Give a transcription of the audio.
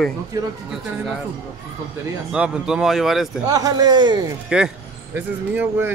No quiero aquí que estén haciendo sus tonterías. No, pues entonces me voy a llevar este. ¡Ájale! ¿Qué? Ese es mío, güey.